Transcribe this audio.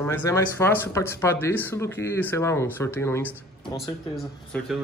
Mas é mais fácil participar disso do que, sei lá, um sorteio no Insta. Com certeza. Sorteio no